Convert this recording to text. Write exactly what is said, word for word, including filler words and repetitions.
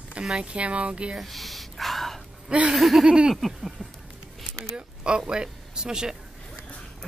In my camo gear. Oh, wait. Smush it.